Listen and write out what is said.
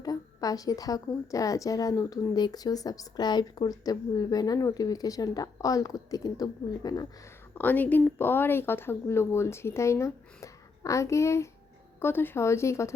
পাশে থাকো। যারা যারা নতুন দেখছো সাবস্ক্রাইব করতে ভুলবে না, নোটিফিকেশনটা অল করতে কিন্তু ভুলবে না। অনেকদিন পর এই কথাগুলো বলছি, তাই না? আগে কত সহজেই কথা।